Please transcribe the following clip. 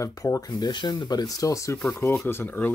Poor condition, but it's still super cool because it's an early